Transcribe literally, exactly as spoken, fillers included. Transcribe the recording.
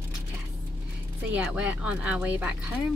Yes. So yeah, we're on our way back home.